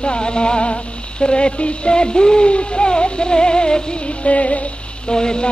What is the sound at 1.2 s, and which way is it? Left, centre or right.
Speech, left.